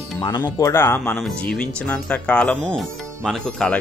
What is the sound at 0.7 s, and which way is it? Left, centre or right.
Speech, left.